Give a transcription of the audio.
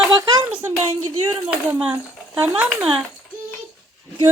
Bakar mısın? Ben gidiyorum o zaman. Tamam mı?